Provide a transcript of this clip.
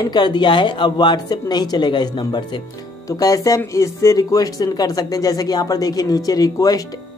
कर दिया है, अब व्हाट्सएप नहीं चलेगा इस नंबर से। तो कैसे हम इससे रिक्वेस्ट सेंड कर सकते हैं, जैसे कि यहाँ पर देखिए नीचे रिक्वेस्ट।